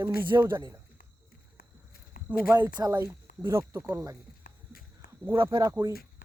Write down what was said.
আমি নিজেও জানি না। মোবাইল চালাই, বিরক্তকর লাগে, ঘোরাফেরা করি।